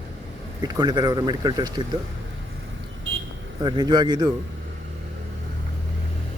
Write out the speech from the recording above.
ಇಟ್ಕೊಂಡಿದ್ದಾರೆ ಅವರ medical trust ಇದ್ದು. ಆದರೆ ನಿಜವಾಗಿ ಇದು.